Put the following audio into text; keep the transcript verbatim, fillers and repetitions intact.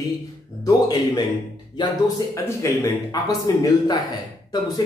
दो एलिमेंट या दो से अधिक एलिमेंट आपस में मिलता है तब उसे।